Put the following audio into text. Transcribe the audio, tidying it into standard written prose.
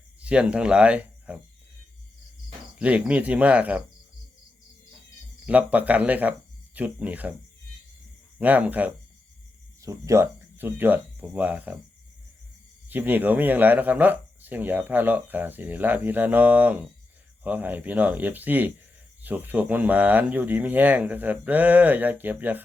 เซียนทั้งหลายครับ เลขมีที่มาครับ รับประกันเลยครับ ชุดนี้ครับ งามครับ สุดยอด สุดยอด ผมว่าครับ คลิปนี้ก็บ่มีหยังหลายนะครับเนาะ เสียงยาพาเลาะกะสิได้ลาพี่ลาน้อง ขอให้พี่น้องเอฟซีสุขๆ หมานๆ อยู่ดีมีแฮงนะครับเด้อ อย่าเจ็บอย่า